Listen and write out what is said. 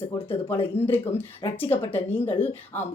கொடுத்தது போல இன்றைக்கும் ரட்சிக்கப்பட்ட நீங்கள்.